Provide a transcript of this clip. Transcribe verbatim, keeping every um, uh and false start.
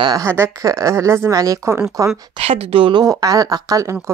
هذاك لازم عليكم انكم تحددوا له على الأقل انكم.